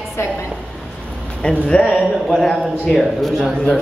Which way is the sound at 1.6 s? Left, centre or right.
Centre.